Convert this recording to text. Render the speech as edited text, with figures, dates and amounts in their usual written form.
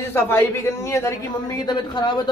सफाई भी करनी है घर की, मम्मी की तबीयत खराब है तो।